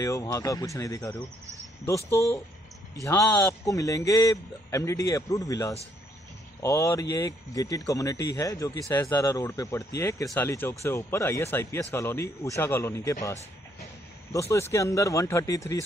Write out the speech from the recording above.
रहे हो, वहाँ का कुछ नहीं दिखा रहे हो। दोस्तों यहाँ आपको मिलेंगे MDDA approved villas और ये एक गेटेड कम्युनिटी है जो कि सहस्त्रधारा रोड पे पड़ती है, किरसाली चौक से ऊपर IS IPS colony, Usha colony के पास। दोस्तों इसके अंदर 133।